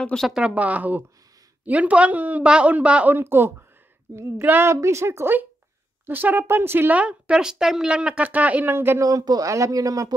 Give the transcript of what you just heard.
Ko sa trabaho. Yun po ang baon-baon ko. Grabe, sabi ko, uy, nasarapan sila. First time lang nakakain ng ganoon po. Alam niyo naman po.